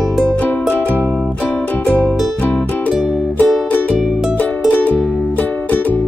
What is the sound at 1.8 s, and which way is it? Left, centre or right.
Music, left.